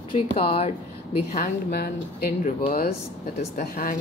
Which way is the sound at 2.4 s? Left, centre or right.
Left.